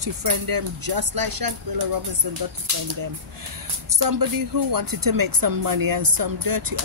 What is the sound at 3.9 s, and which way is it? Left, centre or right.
Speech, right.